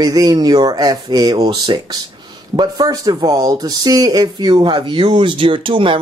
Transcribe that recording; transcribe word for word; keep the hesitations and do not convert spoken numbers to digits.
Within your F A oh six. But first of all, to see if you have used your two memory